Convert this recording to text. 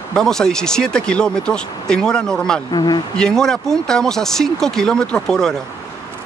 Vamos a 17 kilómetros en hora normal y en hora punta vamos a 5 kilómetros por hora.